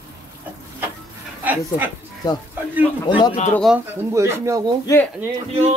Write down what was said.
됐어. 자, 오늘 학교 들어가. 공부 열심히 하고. 예, 안녕히 계세요.